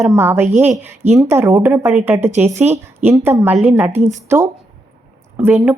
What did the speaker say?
మావయ్యే ఇంత రోడ్డున పడేటట్టు చేసి ఇంత మళ్ళీ నటిస్తూ వెన్ను.